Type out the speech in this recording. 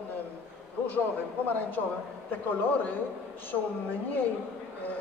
Różowym, pomarańczowym. Te kolory są mniej.